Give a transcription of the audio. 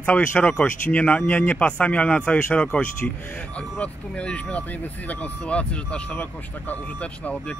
Całej szerokości, nie pasami, ale na całej szerokości. Akurat tu mieliśmy na tej inwestycji taką sytuację, że ta szerokość taka użyteczna obiektu